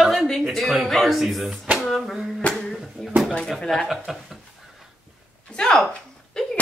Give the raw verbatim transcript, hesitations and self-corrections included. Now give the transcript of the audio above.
It's Things do clean car in season. Summer. You would like it for that. So, thank you.